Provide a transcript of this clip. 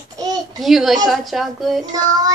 You like hot chocolate? No.